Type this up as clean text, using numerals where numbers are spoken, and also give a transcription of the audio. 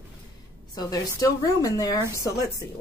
So there's still room in there. So let's see.